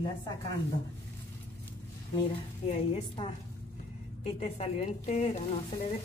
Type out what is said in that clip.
Sacando. Mira, y ahí está. Y te salió entera, no se le